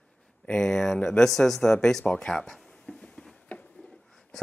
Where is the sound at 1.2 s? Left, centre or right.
Centre.